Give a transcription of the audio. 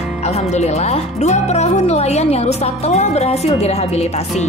Alhamdulillah, dua perahu nelayan yang rusak telah berhasil direhabilitasi.